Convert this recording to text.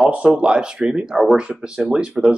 Also live streaming our worship assemblies for those